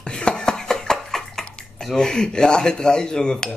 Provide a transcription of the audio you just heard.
So. Ja, das reicht ungefähr.